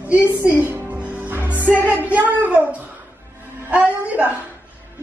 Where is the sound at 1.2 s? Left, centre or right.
Right.